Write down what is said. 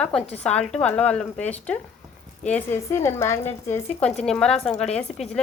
కొంచెం సాల్ట్, అల్లం పేస్ట్ వేసేసి నేను మ్యాగ్నేట్ చేసి కొంచెం నిమ్మరసం కూడా వేసి ఫ్రిడ్జ్లో.